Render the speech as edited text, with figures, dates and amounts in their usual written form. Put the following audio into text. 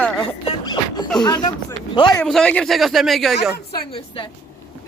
Adem sen. Hayır, bu sefer kimse göstermeye gerek yok. Adem sen göster.